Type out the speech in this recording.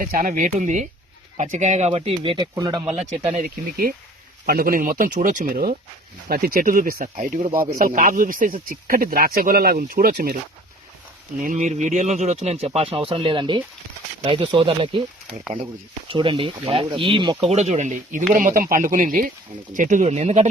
చాలా వెయిట్ ఉంది పచ్చికాయ కాబట్టి వెయిట్ ఎక్కువ ఉండడం వల్ల చెట్టు అనేది కిందికి పండుకునేది. మొత్తం చూడొచ్చు మీరు, ప్రతి చెట్టు చూపిస్తారు. హైట్ కూడా బాగా అసలు కాపు చూపిస్తే అసలు చిక్కటి ద్రాక్ష గోళలాగా ఉంది, చూడొచ్చు మీరు. నేను మీరు వీడియోలో చూడొచ్చు, నేను చెప్పాల్సిన అవసరం లేదండి రైతు సోదరులకి. పండుగ కూడా చూడండి, ఈ మొక్క కూడా చూడండి, ఇది కూడా మొత్తం పండుకునింది. చెట్టు చూడండి, ఎందుకంటే.